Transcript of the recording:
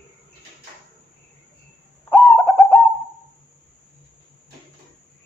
(no speech)